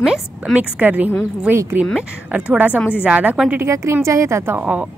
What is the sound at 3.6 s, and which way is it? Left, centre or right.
Speech, right.